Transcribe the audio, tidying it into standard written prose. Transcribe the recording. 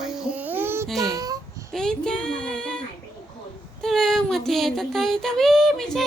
นี่ เตจ้า ตะเรื่องมาเทตะไตตะวีไม่ใช่